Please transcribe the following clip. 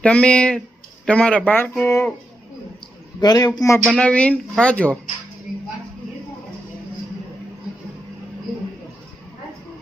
તમે તમારા બાળકો ઘરે ઉપમા બનાવીને ખાજો.